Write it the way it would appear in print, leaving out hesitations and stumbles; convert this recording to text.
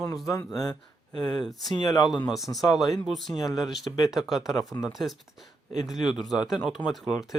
Telefonunuzdan sinyal alınmasını sağlayın. Bu sinyaller işte BTK tarafından tespit ediliyordur zaten. Otomatik olarak.